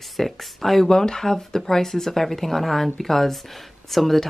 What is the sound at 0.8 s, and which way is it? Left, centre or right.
Speech, centre.